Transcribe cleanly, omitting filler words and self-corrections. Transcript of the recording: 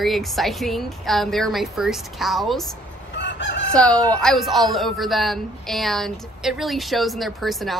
Exciting. They were my first cows. So I was all over them, and it really shows in their personality.